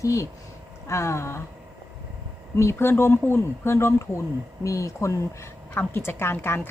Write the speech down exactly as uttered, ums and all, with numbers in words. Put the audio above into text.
ที่ มีเพื่อนร่วมหุ้น เพื่อนร่วมทุน มีคนทำกิจการการ